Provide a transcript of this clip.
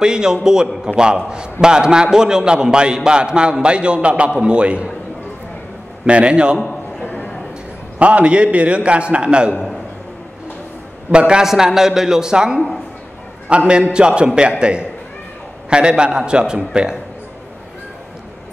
2ញោម4កវល់ បាទអាត្មា4ញោមដល់8 បាទអាត្មា8ញោមដល់16 មែនទេញោម? ហ៎និយាយពីរឿងការស្នាក់នៅ បើការស្នាក់នៅដោយលោកសង្ឃអត់មានជាប់ជំពាក់ទេ។ ហេតុអីបានអត់ជាប់ជំពាក់?